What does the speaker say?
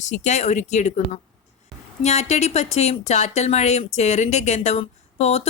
കൃഷിക്കായി ഒരുക്കിയെടുക്കുന്നു. ഞാറ്റടി പച്ചയും ചാറ്റൽ മഴയും ചേറിന്റെ ഗന്ധവും പോത്തു.